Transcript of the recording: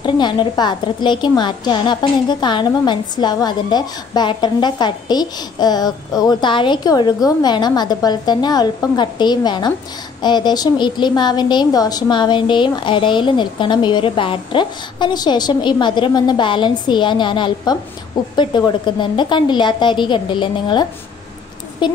ഞാനൊരു പാത്രത്തിലേക്ക് മാറ്റുകയാണ്. അപ്പം നിങ്ങൾക്ക് കാണുമ്പോൾ മനസ്സിലാവും അതിന്റെ ബാറ്ററിന്റെ കട്ടി താഴേക്ക് ഒഴുകുകയും വേണം, അതുപോലെ തന്നെ അല്പം കട്ടിയും വേണം. ഏകദേശം ഇഡ്ഡലി മാവിന്റെയും ദോശമാവിന്റെയും ഇടയിൽ നിൽക്കണം ഈ ഒരു ബാറ്റർ. അതിനുശേഷം ഈ മധുരം ഒന്ന് ബാലൻസ് ചെയ്യാൻ ഞാൻ അല്പം ഉപ്പിട്ട് കൊടുക്കുന്നുണ്ട്. കണ്ടില്ലേ ആ തരി കണ്ടില്ലേ നിങ്ങൾ? പിന്നെ